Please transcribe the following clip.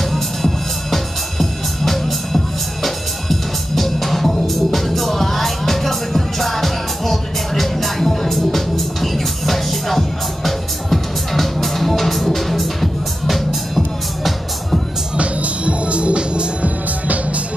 The door, I coming through, dry leaf, hold it down tonight. You fresh and all.